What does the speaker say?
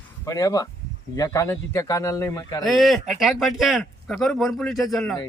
पण हे बा, या कानाची त्या कानाला नाही मग करायचं. ए, टाक पटकन, का करू फोन पोलीस स्टेशनला? नाही.